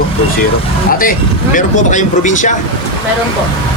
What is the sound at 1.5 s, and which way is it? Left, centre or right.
Speech, left.